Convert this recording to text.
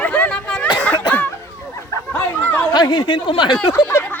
Ay, hindi pumalo.